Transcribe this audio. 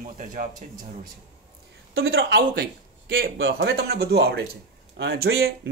જવાબ છે જરૂર છે. તો મિત્રો, આવું કંઈક કે હવે તમને બધું આવડે છે. જોઈએ.